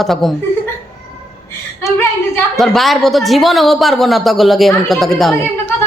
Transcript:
কথা কম। তোর ভাইয়ের বউ তো জীবনেও পারবো না তোর লগে এমন কথা কি তাহলে। কথা।